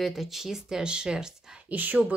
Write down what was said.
Это чистая шерсть. Еще бы.